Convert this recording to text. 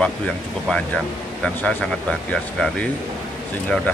Waktu yang cukup panjang dan saya sangat bahagia sekali sehingga udah.